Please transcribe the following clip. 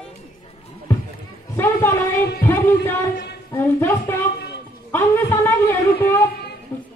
शौचालय, फर्निचर जस्ता अन्य सामग्रीहरूको।